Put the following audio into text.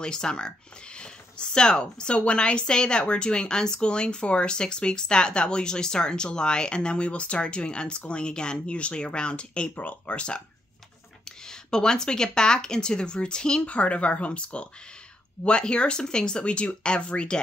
Summer. So when I say that we're doing unschooling for 6 weeks, that will usually start in July, and then we will start doing unschooling again, usually around April or so. But once we get back into the routine part of our homeschool, here are some things that we do every day.